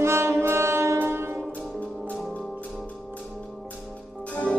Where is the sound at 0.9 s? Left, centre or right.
Right.